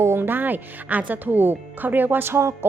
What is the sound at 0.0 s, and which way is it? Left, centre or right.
Music, right.